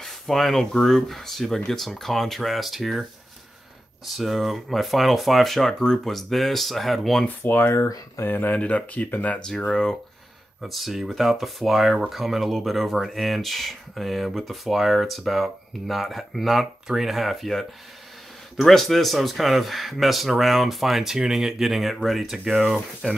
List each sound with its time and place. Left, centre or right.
0.0 s a sound: centre
0.8 s speech: centre
5.7 s speech: centre
6.1 s speech: centre
8.3 s speech: left
8.5 s speech: left
9.0 s speech: left
9.7 s speech: centre
10.6 s speech: centre
16.8 s speech: centre
17.1 s speech: centre
18.6 s speech: centre
23.0 s speech: left